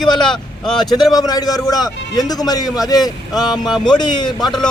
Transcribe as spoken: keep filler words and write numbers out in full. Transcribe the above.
ఇవాళ ఆ, చంద్రబాబు నాయుడు గారు కూడా ఎందుకు మరి అదే ఆ, మా మోడీ బాటలో.